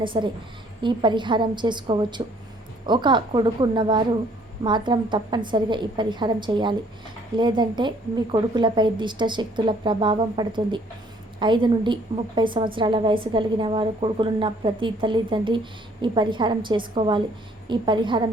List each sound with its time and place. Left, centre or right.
0.0 s a woman's voice: centre